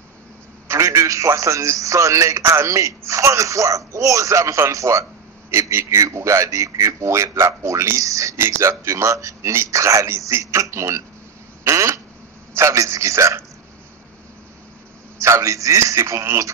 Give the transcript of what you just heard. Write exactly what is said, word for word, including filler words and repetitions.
Plus de soixante-dix, cent nèg armés, fan fois, gros âme fan fois. Et puis que vous regardez que où est la police exactement neutraliser tout le monde. Hmm? Ça veut dire qui ça? Ça veut dire c'est pour montrer.